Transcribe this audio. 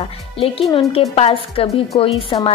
लेकिन उनके पास कभी कोई